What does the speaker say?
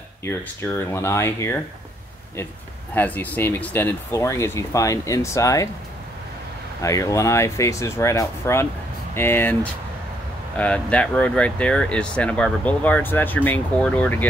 Your exterior lanai here. It has the same extended flooring as you find inside. Your lanai faces right out front, and that road right there is Santa Barbara Boulevard, so that's your main corridor to get.